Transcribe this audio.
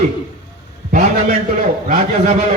పార్లమెంటులో, రాజ్యసభలో.